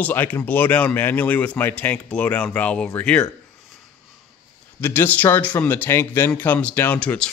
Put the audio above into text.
I can blow down manually with my tank blowdown valve over here. The discharge from the tank then comes down to its